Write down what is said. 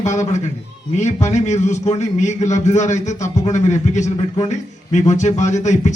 బాధపడకండి, మీ పని మీరు చూసుకోండి. మీకు లబ్ధిదారు అయితే తప్పకుండా మీరు అప్లికేషన్ పెట్టుకోండి, మీకు వచ్చే బాధ్యత ఇప్పించి.